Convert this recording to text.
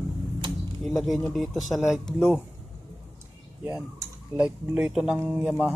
Ilagay nyo dito sa light blue. Yan. Light blue ito ng Yamaha.